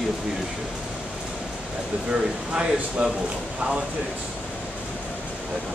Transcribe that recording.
Of leadership at the very highest level of politics, at the